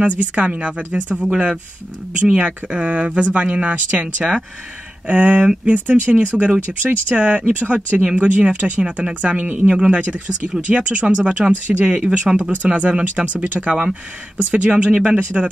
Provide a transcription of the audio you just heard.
Nazwiskami nawet, więc to w ogóle brzmi jak wezwanie na ścięcie. Więc tym się nie sugerujcie. Przyjdźcie, nie przychodźcie, nie wiem, godzinę wcześniej na ten egzamin i nie oglądajcie tych wszystkich ludzi. Ja przyszłam, zobaczyłam, co się dzieje i wyszłam po prostu na zewnątrz i tam sobie czekałam, bo stwierdziłam, że nie będę się dodatkowo